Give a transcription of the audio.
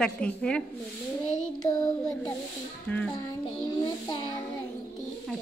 थी फिर? मेरी दो बतख थी, पानी में तैर रही थी।